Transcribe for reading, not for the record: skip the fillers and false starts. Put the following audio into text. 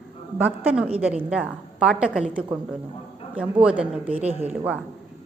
ಭಕ್ತನು ಇದರಿಂದ ಪಾಠ ಕಲಿತುಕೊಂಡನು ಎಂಬುದನ್ನು ಬೇರೆ ಹೇಳುವ.